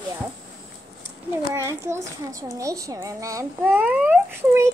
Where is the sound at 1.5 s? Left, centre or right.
Centre.